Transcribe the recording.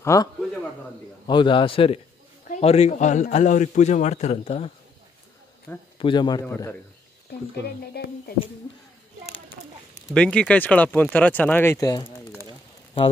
ಹಾಂ, ಹೌದಾ, ಸರಿ. ಅವ್ರಿಗೆ ಅಲ್ಲ, ಅವ್ರಿಗೆ ಪೂಜೆ ಮಾಡ್ತಾರಂತ, ಪೂಜೆ ಮಾಡ್ತಾರೆ. ಬೆಂಕಿ ಕಾಯಿಸ್ಕೊಳಪ್ಪ, ಒಂಥರ ಚೆನ್ನಾಗೈತೆ.